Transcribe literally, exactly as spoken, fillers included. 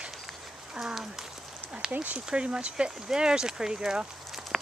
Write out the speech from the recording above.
Um, I think she pretty much fit. There's a pretty girl.